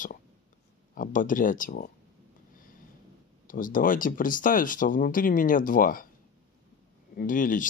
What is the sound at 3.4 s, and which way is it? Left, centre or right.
Speech, left.